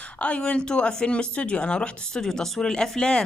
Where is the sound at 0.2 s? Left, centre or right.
Left.